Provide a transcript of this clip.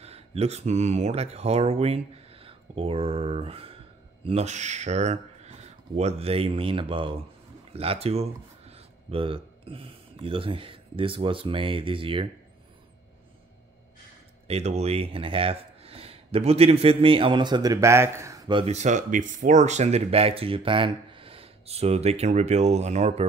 Looks more like Horween, or not sure what they mean about Latigo, but it doesn't. This was made this year. AWE and a half. The boot didn't fit me. I want to send it back, but before sending it back to Japan, so they can rebuild another pair.